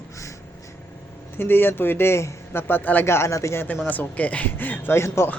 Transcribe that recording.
Hindi yan pwede. Dapat alagaan natin yan ating mga suki. So, ayan po.